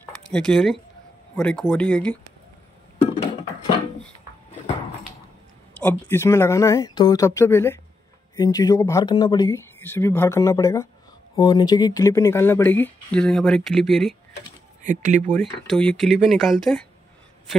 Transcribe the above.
एक ये रही और एक और ही हैगी। अब इसमें लगाना है तो सबसे पहले इन चीज़ों को बाहर करना पड़ेगी, इसे भी बाहर करना पड़ेगा और नीचे की क्लिप निकालना पड़ेगी। जैसे यहाँ पर एक क्लिप ये रही, एक क्लिप हो रही, तो ये क्लिपें निकालते हैं। फिर।